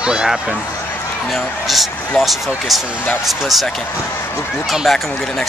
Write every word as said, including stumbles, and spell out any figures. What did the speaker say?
What happened? You know, just loss of focus for that split second. We'll, we'll come back and we'll get it next.